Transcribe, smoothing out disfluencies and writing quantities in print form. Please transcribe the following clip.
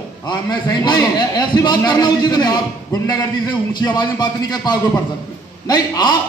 हाँ, मैं सही बोल रहा हूँ। ऐसी बात करना उचित नहीं। आप गुंडागर्दी से ऊंची आवाज में बात नहीं कर पाओगे परिषद में। नहीं, आप।